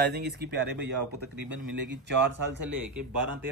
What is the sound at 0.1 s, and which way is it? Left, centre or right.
Speech, right.